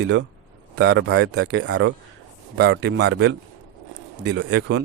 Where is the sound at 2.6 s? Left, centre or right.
Right.